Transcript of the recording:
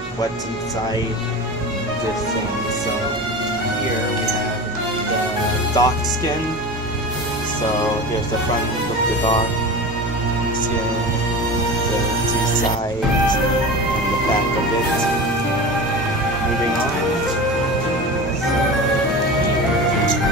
What's inside this thing. So here we have the dock skin. So here's the front of the dock skin, the two sides, and the back of it. Moving on. So here